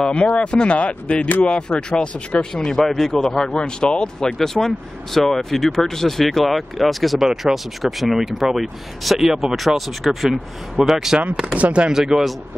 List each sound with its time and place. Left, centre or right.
0.0 s speech: left; by 3.4 s centre
3.4 s speech: left; by 11.1 s centre
11.5 s speech: right
11.9 s speech: centre